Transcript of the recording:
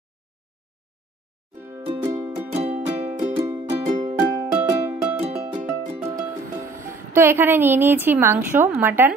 তো এখানে নিয়ে নিয়েছি মাংস, মাটন।